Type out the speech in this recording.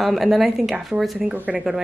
And then I think afterwards, I think we're gonna go to